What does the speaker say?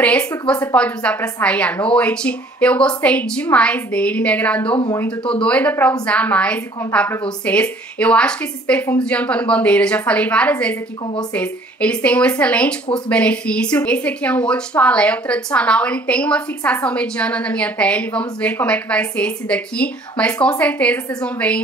Fresco que você pode usar pra sair à noite. Eu gostei demais dele, me agradou muito, tô doida pra usar mais e contar pra vocês. Eu acho que esses perfumes de Antônio Banderas, já falei várias vezes aqui com vocês, eles têm um excelente custo-benefício. Esse aqui é um Eau de Toilette, o tradicional, ele tem uma fixação mediana na minha pele, vamos ver como é que vai ser esse daqui, mas com certeza vocês vão ver em